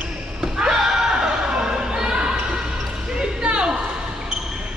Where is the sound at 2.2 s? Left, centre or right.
Right.